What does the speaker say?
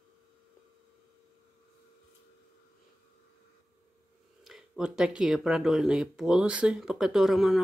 Вот такие продольные полосы, по которым она